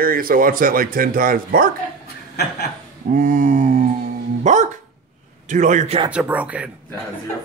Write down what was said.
I watched that like 10 times. Bark. Bark. Dude, all your cats are broken. That has 0.